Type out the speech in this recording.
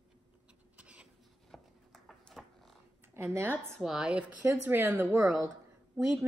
And that's why if kids ran the world, we'd